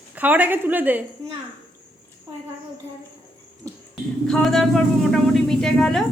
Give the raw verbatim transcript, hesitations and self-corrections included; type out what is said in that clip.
খাওয়ার আগে তুলে দে। না, খাওয়া দাওয়ার পর্ব মোটামুটি মিটে গেল।